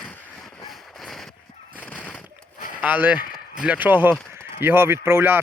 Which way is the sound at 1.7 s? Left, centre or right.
Left.